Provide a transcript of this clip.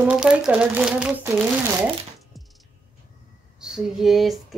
दोनों का ही कलर जो है वो सेम है। सो ये इसके।